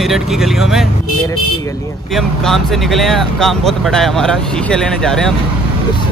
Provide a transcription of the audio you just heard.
मेरठ की गलियों में। मेरठ की गलियाँ। अभी हम काम से निकले हैं, काम बहुत बड़ा है हमारा, शीशे लेने जा रहे हैं हम।